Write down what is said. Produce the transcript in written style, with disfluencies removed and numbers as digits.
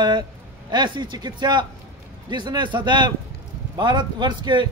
है। ऐसी चिकित्सा जिसने सदैव भारतवर्ष के।